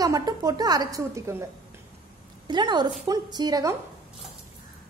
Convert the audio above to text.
மட்டும் போட்டு அரைச்சி ஊற்றிக்கோங்க. இதில் நான் ஒரு ஸ்பூன் சீரகம்,